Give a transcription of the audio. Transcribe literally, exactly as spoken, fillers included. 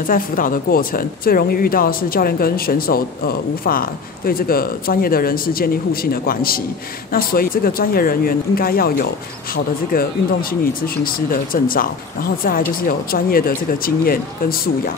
在辅导的过程，最容易遇到是教练跟选手呃无法对这个专业的人士建立互信的关系。那所以这个专业人员应该要有好的这个运动心理咨询师的证照，然后再来就是有专业的这个经验跟素养。